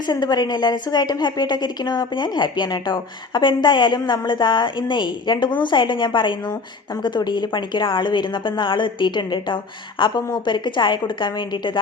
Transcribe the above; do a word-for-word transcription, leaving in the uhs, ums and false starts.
എന്ത് പറയുന്നു? എല്ലാവരും സുഖമായിട്ടും ഹാപ്പി ആയിട്ടൊക്കെ ഇരിക്കണോ? അപ്പോൾ ഞാൻ ഹാപ്പിയാണ് കേട്ടോ. അപ്പോൾ എന്തായാലും നമ്മളിതാ ഇന്നേ രണ്ട് മൂന്ന് ദിവസമായാലും ഞാൻ പറയുന്നു നമുക്ക് തൊടിയിൽ പണിക്കൊരാൾ വരുന്നു. അപ്പം നാളെ എത്തിയിട്ടുണ്ട് കേട്ടോ. അപ്പോൾ മൂപ്പർക്ക് ചായ കൊടുക്കാൻ വേണ്ടിയിട്ട്.